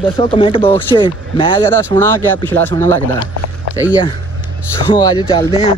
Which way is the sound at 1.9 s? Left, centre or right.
Centre.